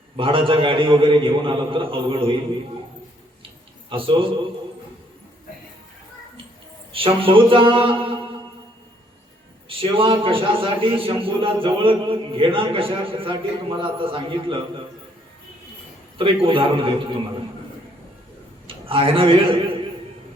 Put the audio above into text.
भाडाच्या गाडी वगैरे घेऊन आला तर अवघड होईल. असो, शंभूचा सेवा कशासाठी, शंभूला जवळ घेणं कशासाठी तुम्हाला आता सांगितलं. तर एक उदाहरण देतो तुम्हाला. आहे ना वेळ?